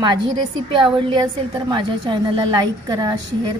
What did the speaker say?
माझी रेसिपी आवडली असेल तर माझ्या चॅनलला लाईक करा, शेअर.